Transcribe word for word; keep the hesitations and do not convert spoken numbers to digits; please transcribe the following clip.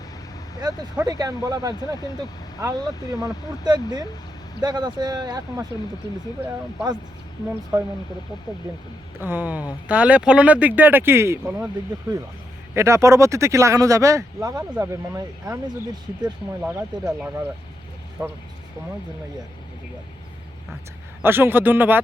এত সঠিক আমি বলা পারছি না, কিন্তু আল্লাহ তুই মানে প্রত্যেক দিন দেখা যাচ্ছে এক মাসের মতো তুলেছি, পাঁচ মন ছয় মন করে প্রত্যেক দিন তুলি। ও, তাহলে ফলনের দিক দিয়ে এটা কি? ফলনের দিক দিয়ে খুবই ভালো। এটা পরবর্তীতে কি লাগানো যাবে? লাগানো যাবে, মানে আমি যদি শীতের সময় লাগাই তো এটা লাগার সব সময়ের জন্য ইয়ে আর কি, উপযোগী আর কি। আচ্ছা, অসংখ্য ধন্যবাদ।